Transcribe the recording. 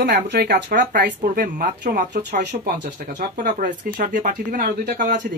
Embroidery কাজ করা, price পড়বে মাত্র মাত্র 650 টাকা। ঝটপট আপনারা স্ক্রিনশট দিয়ে পাঠিয়ে দিবেন। আরো দুইটা কালার আছে।